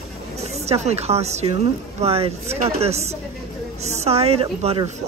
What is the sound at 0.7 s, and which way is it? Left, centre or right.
Speech, right.